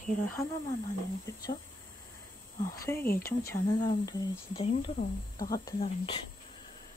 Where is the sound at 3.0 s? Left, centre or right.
Left.